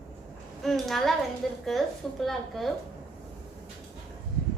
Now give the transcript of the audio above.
நல்லா வெந்திருக்கு, சூப்பராக இருக்குது.